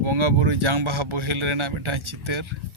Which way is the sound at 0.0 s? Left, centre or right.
Right.